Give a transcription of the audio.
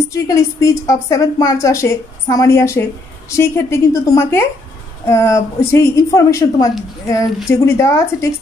Historical speech of 7th March আসে, summary আসে, সেই ক্ষেত্রে কিন্তু তোমাকে সেই ইনফরমেশন তোমার যেগুলি দেওয়া আছে টেক্সট।